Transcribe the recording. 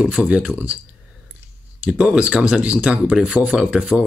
Und verwirrte uns. Mit Boris kam es an diesem Tag über den Vorfall auf der